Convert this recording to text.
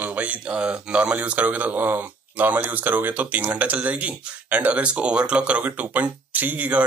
वही normal use करोगे तो 3 घंटा चल जाएगी। एंड अगर इसको ओवरक्लॉक करोगे 2.3 GHz।